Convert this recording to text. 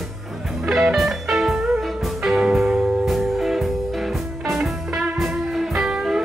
(no speech)